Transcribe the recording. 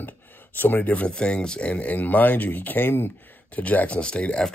So many different things. And mind you, he came to Jackson State after